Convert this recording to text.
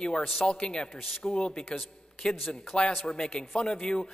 You are sulking after school because kids in class were making fun of you.